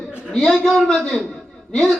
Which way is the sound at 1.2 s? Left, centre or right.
Centre.